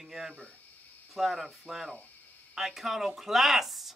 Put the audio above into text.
Amber, plaid on flannel, iconoclasts!